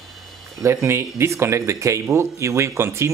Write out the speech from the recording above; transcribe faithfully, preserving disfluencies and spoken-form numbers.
Let me disconnect the cable. It will continue.